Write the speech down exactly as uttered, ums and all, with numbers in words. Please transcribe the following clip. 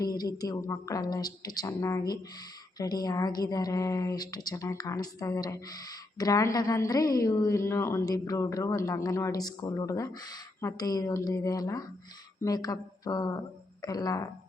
ಈ ರೀತಿ ಮಕ್ಕಳೆಲ್ಲ ಎಷ್ಟು ಚೆನ್ನಾಗಿ ರೆಡಿ ಆಗಿದ್ದಾರೆ, ಎಷ್ಟು ಚೆನ್ನಾಗಿ ಕಾಣಿಸ್ತಾ ಇದ್ದಾರೆ. ಗ್ರ್ಯಾಂಡಾಗಿ ಅಂದರೆ ಇವು ಇನ್ನೂ ಒಂದಿಬ್ಬರು ಹುಡುಗರು, ಒಂದು ಅಂಗನವಾಡಿ ಸ್ಕೂಲ್ ಹುಡುಗ, ಮತ್ತು ಇದೊಂದು ಇದೆ ಅಲ್ಲ ಮೇಕಪ್ ಎಲ್ಲ.